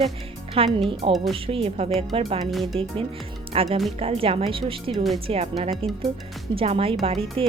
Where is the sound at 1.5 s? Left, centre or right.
Right.